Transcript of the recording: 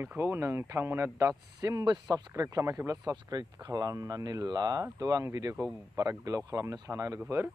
खौ नोंथांमोना दासिमबो साबस्क्राइब खालामाखैब्ला साबस्क्राइब खालामनानै ला। थ' आं भिडिअखौ बारा गोलाव खालामनो साना लोगोफोर।